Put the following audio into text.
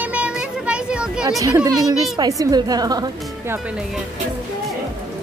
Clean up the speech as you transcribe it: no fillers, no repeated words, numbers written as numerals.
अच्छा, दिल्ली में भी स्पाइसी मिलता है, हाँ, यहाँ पे नहीं है।